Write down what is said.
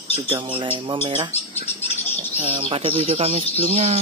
Sudah mulai memerah. Pada video kami sebelumnya